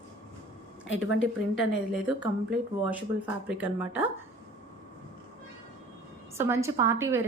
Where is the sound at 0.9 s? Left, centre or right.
Left.